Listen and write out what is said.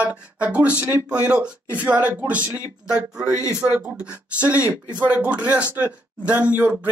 A good sleep, if you had a good sleep, that if you had a good sleep, if you had a good rest, then your